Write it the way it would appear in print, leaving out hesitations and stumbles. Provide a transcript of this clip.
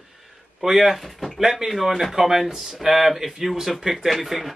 But yeah, let me know in the comments if yous have picked anything.